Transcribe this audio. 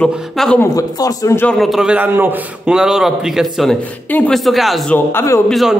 Ma comunque forse un giorno troveranno una loro applicazione. In questo caso avevo bisogno